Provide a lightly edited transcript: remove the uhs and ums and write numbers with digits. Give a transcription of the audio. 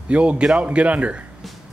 The old get out and get under.